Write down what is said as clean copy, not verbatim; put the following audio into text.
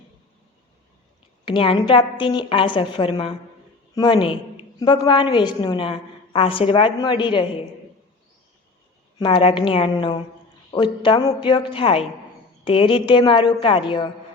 જ્ઞાન પ્રાપ્તિની આ સફરમાં મને ભગવાન વિષ્ણુના આશીર્વાદ મળી રહે. મારા જ્ઞાનનો ઉત્તમ ઉપયોગ થાય તે રીતે મારું કાર્ય.